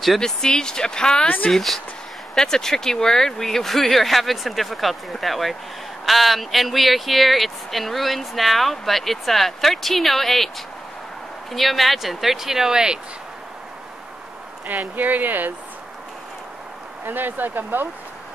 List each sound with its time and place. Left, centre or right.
0.2 s speech: centre
1.5 s speech: centre
11.5 s speech: centre
14.7 s speech: right
17.0 s speech: right